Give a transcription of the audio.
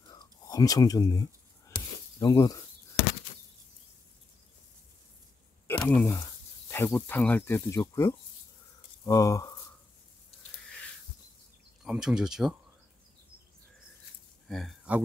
엄청 좋네요. 이런 거는 대구탕 할 때도 좋고요. 엄청 좋죠. 예.